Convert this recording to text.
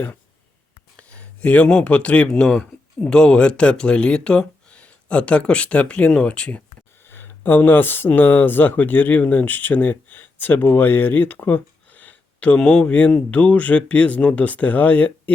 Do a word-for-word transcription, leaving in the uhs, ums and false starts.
Йому потрібно довге тепле літо, а також теплі ночі. А в нас на заході Рівненщини це буває рідко, тому він дуже пізно достигає.